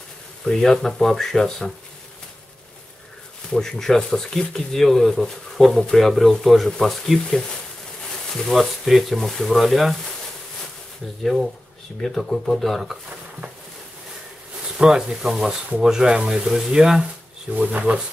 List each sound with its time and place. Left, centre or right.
0.5 s speech: centre
3.5 s speech: centre
8.5 s speech: centre
11.2 s speech: centre
14.8 s speech: centre
17.6 s speech: right